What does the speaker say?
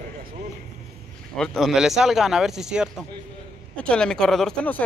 Donde le salgan, a ver si es cierto. Échale, mi corredor, usted no se...